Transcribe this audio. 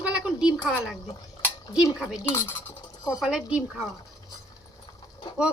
এখন ডিম খাওয়া লাগবে, ডিম খাবে, ডিম, কপালের ডিম খাওয়া।